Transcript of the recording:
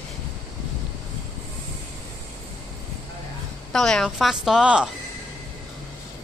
到了，fast。